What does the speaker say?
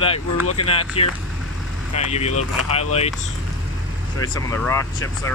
That we're looking at here. Kind of give you a little bit of highlights, show you some of the rock chips that